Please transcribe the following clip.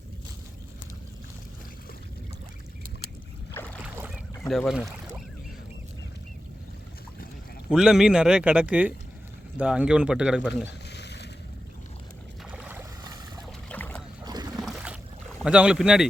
இந்த பாருங்க, உள்ள மீன் நிறைய கிடக்கு. இந்த அங்கே ஒன்று பட்டு கிடக்கு பாருங்க. மச்சான், அவங்களுக்கு பின்னாடி.